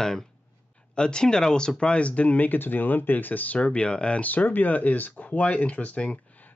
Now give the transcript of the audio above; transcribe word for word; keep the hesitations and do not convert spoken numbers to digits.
Time. A team that I was surprised didn't make it to the Olympics is Serbia, and Serbia is quite interesting.